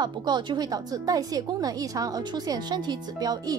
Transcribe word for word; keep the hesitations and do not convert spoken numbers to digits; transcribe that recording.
不够，就会导致代谢功能异常，而出现身体指标异。